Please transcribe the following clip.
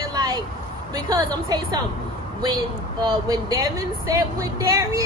Like, because I'm telling you something. When Devin sat with Darius.